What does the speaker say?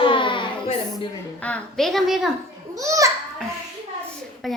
ആ, വേഗം വേഗം. അപ്പം.